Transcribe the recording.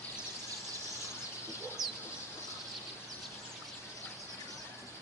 (no speech)